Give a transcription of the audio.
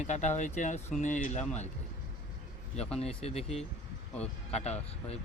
কাটা হয়েছে শুনে এলাম আর কি। যখন এসে দেখি ও কাটা হয়ে।